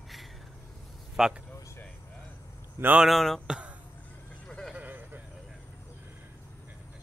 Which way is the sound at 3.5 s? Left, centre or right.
Centre.